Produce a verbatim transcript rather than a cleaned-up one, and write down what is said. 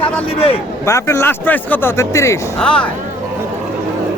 ভাই, আপনার last price কত? তেত্রিশ। হ্যাঁ।